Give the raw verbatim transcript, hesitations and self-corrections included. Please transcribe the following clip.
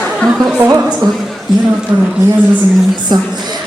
О, о, о, Іра акуратно, я зрозуміла. Все.